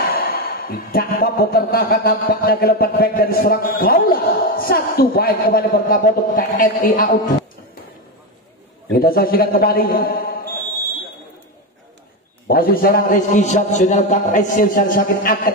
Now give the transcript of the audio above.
Tidak mampu tertahan nampaknya ke depan back dari seorang Kaula. Satu baik kembali bertambah untuk TNI AU. Kita saksikan kembali. Masih seorang Rizky Job sudah lakukan receive secara sakit akan.